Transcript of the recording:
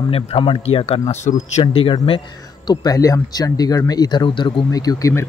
हमने भ्रमण किया करना शुरू चंडीगढ़ में। तो पहले हम चंडीगढ़ में इधर उधर घूमे, क्योंकि मेरे